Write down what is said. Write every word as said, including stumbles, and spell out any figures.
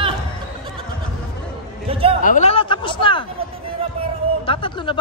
Ah, wala na, tapos na. Tatatlo na ba?